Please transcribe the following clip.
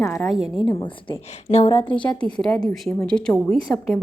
नारायणे नमोस्तुते. नवरात्रीच्या तिसऱ्या दिवशी म्हणजे 24 सप्टेंबर.